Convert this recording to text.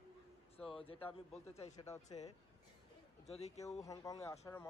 so যেটা আমি বলতে চাই সেটা হচ্ছে, যদি কেউ হংকংয়ে আসার